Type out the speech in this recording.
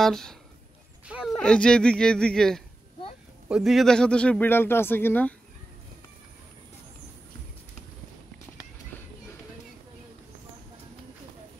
আর এই যে এদিকে এদিকে ওইদিকে দেখো তো সেই বিড়ালটা আছে কিনা।